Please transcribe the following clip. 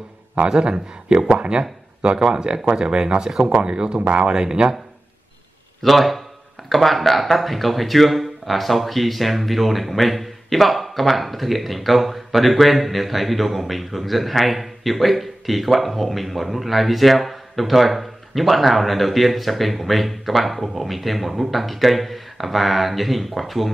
Đó, rất là hiệu quả nhé. Rồi các bạn sẽ quay trở về, nó sẽ không còn cái thông báo ở đây nữa nhé. Rồi, các bạn đã tắt thành công hay chưa? Sau khi xem video này của mình, hy vọng các bạn đã thực hiện thành công. Và đừng quên, nếu thấy video của mình hướng dẫn hay, hữu ích thì các bạn ủng hộ mình một nút like video. Đồng thời, những bạn nào lần đầu tiên xem kênh của mình, các bạn ủng hộ mình thêm một nút đăng ký kênh và nhấn hình quả chuông.